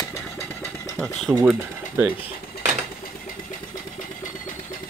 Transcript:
That's the wood base.